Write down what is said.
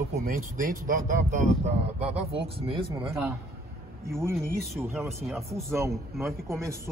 Documentos dentro da Volks mesmo, né? Tá. E o início, assim, a fusão, não é que começou.